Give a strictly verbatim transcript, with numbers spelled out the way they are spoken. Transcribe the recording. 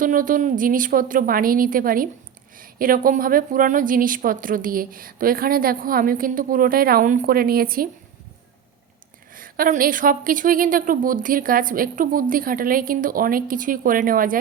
নতুন জিনিসপত্র বানিয়ে নিতে পারি এরকমভাবে পুরানো জিনিসপত্র দিয়ে। তো এখানে দেখো আমি কিন্তু পুরোটাই রাউন্ড করে নিয়েছি, কারণ এই সব কিছুই কিন্তু একটু বুদ্ধির কাজ, একটু বুদ্ধি খাটালেই কিন্তু অনেক কিছুই করে নেওয়া যায়।